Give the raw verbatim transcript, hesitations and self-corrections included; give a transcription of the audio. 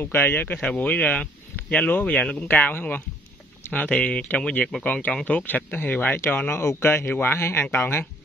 Ok với cái thời buổi giá lúa bây giờ nó cũng cao hết con. Đó, thì trong cái việc bà con chọn thuốc xịt thì phải cho nó ok, hiệu quả, an toàn ha.